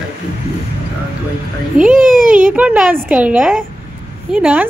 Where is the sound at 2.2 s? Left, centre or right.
Right.